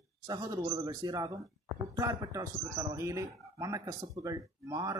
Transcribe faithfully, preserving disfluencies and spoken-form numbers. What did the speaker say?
சகோதர உறவுகள் சீராகும். உற்றார் பெற்றார் சுற்றத்தார் வகையிலே மனக்கசப்புகள் மாற.